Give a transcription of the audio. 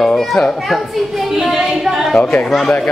Okay, come on back.